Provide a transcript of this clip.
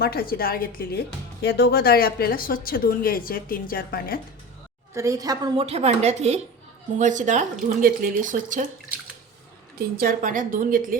मठाची डाळ घेतलेली आहे. या दोघं डाळी आपल्याला स्वच्छ धुवून घ्यायच्या आहेत 3-4 पाण्यात. तर इथे आपण मोठ्या भांड्यात ही मुगाची डाळ धुवून घेतलेली, स्वच्छ 3-4 पाण्यात धुवून घेतली.